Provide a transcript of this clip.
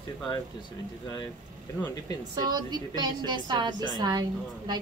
65 to 75. Ganun, depende. So, depende sa design. Oo. Like,